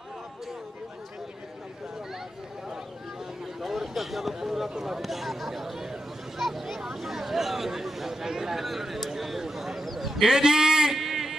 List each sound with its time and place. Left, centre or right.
3.6 s vehicle: centre
4.3 s speech: centre
5.0 s speech: centre
9.4 s a sound: centre
10.2 s speech: centre
10.9 s a sound: centre